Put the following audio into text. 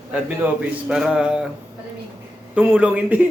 Admin office para tumulong, hindi.